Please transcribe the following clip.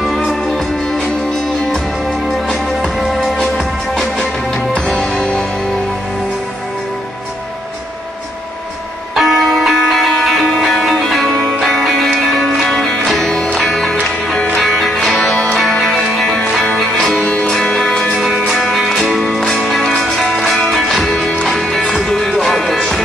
(no speech)